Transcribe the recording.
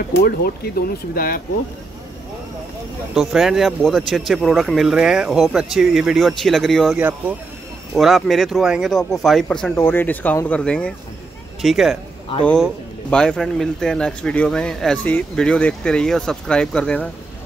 Cold hot की दोनों सुविधा है आपको। तो फ्रेंड्स यहाँ बहुत अच्छे अच्छे प्रोडक्ट मिल रहे हैं। होप अच्छी ये वीडियो अच्छी लग रही होगी आपको, और आप मेरे थ्रू आएंगे तो आपको 5% और ये डिस्काउंट कर देंगे, ठीक है। तो बाय फ्रेंड, मिलते हैं नेक्स्ट वीडियो में। ऐसी वीडियो देखते रहिए और सब्सक्राइब कर देना।